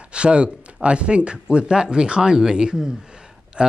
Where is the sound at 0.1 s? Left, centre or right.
Right.